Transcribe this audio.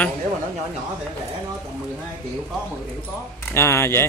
Còn nếu mà nó nhỏ nhỏ thì nó rẻ, nó tầm 12 triệu có, 10 triệu có. À vậy.